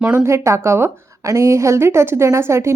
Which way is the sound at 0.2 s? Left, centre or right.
Right.